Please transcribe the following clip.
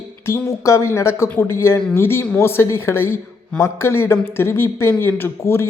திமுகவில் நடக்கக்கூடிய நிதி மோசடிகளை மக்களிடம் தெரிவிப்பேன் என்று கூறி.